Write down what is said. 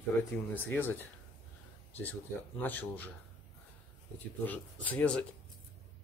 Декоративные срезать. Здесь вот я начал уже эти тоже срезать.